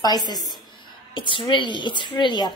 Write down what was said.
Spices. It's really up.